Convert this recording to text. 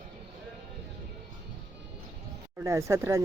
આપણે સતરંજ.